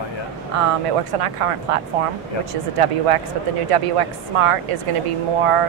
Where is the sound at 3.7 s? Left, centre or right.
Right.